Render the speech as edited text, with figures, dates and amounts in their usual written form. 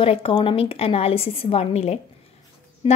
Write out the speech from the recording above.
Economic analysis 1-ലെ.